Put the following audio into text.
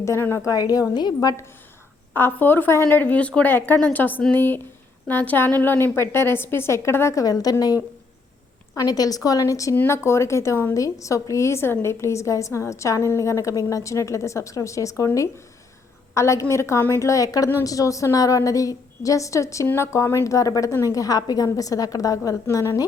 అని నాకు ఐడియా ఉంది. బట్ ఆ 400-500 వ్యూస్ కూడా ఎక్కడి నుంచి వస్తుంది, నా ఛానల్లో నేను పెట్టే రెసిపీస్ ఎక్కడ దాకా వెళ్తున్నాయి అని తెలుసుకోవాలని చిన్న కోరిక అయితే ఉంది. సో ప్లీజ్ అండి, ప్లీజ్ గైస్, నా ఛానల్ని కనుక మీకు నచ్చినట్లయితే సబ్స్క్రైబ్ చేసుకోండి. అలాగే మీరు కామెంట్లో ఎక్కడి నుంచి చూస్తున్నారు అన్నది జస్ట్ చిన్న కామెంట్ ద్వారా పెడితే నాకు హ్యాపీగా అనిపిస్తుంది అక్కడ దాకా వెళ్తున్నానని.